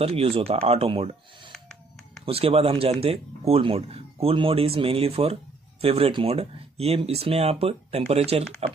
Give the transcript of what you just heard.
Use होता है auto mode. उसके बाद हम जानते हैं cool mode. Cool mode is mainly for favourite mode. ये इसमें आप टेम्परेचर।